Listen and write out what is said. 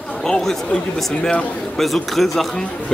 Brauche jetzt irgendwie ein bisschen mehr bei so Grillsachen.